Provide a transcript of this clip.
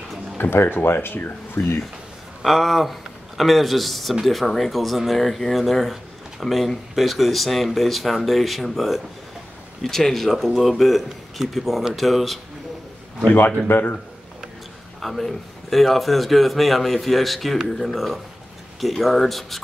Compared to last year for you? I mean, there's just some different wrinkles in there, here and there. I mean, basically the same base foundation, but you change it up a little bit, keep people on their toes. You like it better? I mean, any offense is good with me. I mean, if you execute, you're going to get yards,